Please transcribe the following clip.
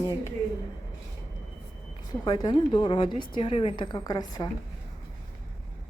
Слухайте, недорого, 200 гривень така краса.